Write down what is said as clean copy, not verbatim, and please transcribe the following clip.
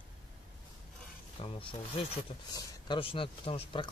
Потому что уже что-то... Короче, надо, потому что.